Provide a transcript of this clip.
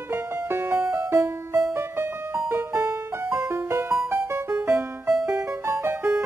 (no speech)